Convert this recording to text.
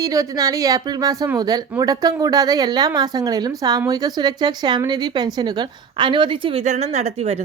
24 April മാസം മുതൽ മുടക്കം കൂടാതെ എല്ലാ മാസങ്ങളിലും സാമൂഹിക സുരക്ഷാ ക്ഷേമനിധി പെൻഷനുകൾ അനുവദിച്ച് വിതരണം നടത്തി വരുന്നു.